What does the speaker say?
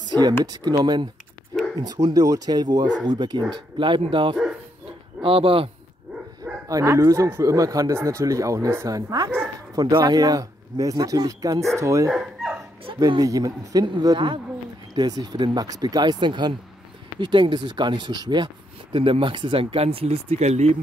Hier mitgenommen ins Hundehotel, wo er vorübergehend bleiben darf. Aber eine Lösung für immer kann das natürlich auch nicht sein. Max? Von daher wäre es natürlich ganz toll, wenn wir jemanden finden würden, der sich für den Max begeistern kann. Ich denke, das ist gar nicht so schwer, denn der Max ist ein ganz lustiger Leben.